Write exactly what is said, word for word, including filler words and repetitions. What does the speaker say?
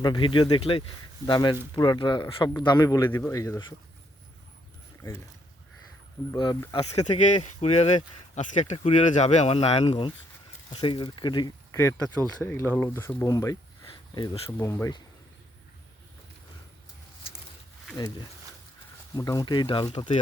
আমরা ভিডিও দেখলেই দামের পুরোটা সব দামই বলে দিব। এই যে দর্শক, এই যে আজকে থেকে কুরিয়ারে, আজকে একটা কুরিয়ারে যাবে আমার নারায়ণগঞ্জ। আজকে ক্রেটটা চলছে। এগুলো হলো দর্শক বোম্বাই। এই দর্শক বোম্বাই, এই যে মোটামুটি এই ডালটাতেই।